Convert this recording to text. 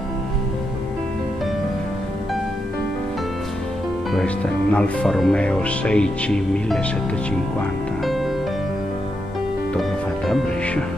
Questa è un Alfa Romeo 6C 1750, fotografata a Brescia.